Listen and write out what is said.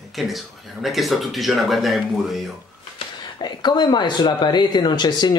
Che ne so, cioè, non è che sto tutti i giorni a guardare il muro io. Come mai sulla parete non c'è segno